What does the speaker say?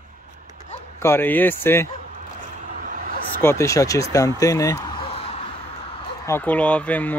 care iese, scoate și aceste antene. Acolo avem